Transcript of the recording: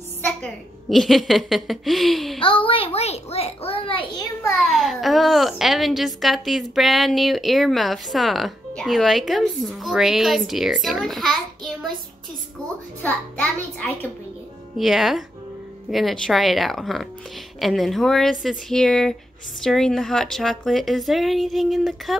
Sucker. Yeah. Oh, wait, what are my earmuffs? Oh, Evan just got these brand new earmuffs, huh? Yeah. You like them? Reindeer earmuffs. Someone had earmuffs to school, so that means I can bring it. Yeah? I'm gonna try it out, huh? And then Horace is here stirring the hot chocolate. Is there anything in the cup?